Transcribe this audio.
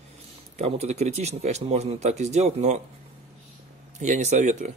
Кому-то это критично, конечно, можно так и сделать, но я не советую.